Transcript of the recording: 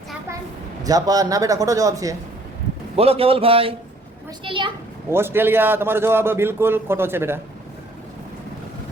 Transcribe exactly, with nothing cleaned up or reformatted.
Japan. Japan. ના બેટા, ખોટો જવાબ છે. બોલો કેવલભાઈ. ઓસ્ટ્રેલિયા. ઓસ્ટ્રેલિયા. તમારો જવાબ બિલકુલ ખોટો છે બેટા.